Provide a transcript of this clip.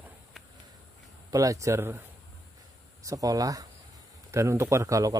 pelajar sekolah dan untuk warga lokal.